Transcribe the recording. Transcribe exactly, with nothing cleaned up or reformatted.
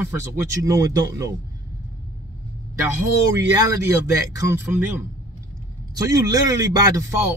Of what you know and don't know. The whole reality of that comes from them. So you literally by default